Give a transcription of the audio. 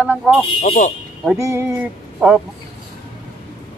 Ko? Opo. Ay di,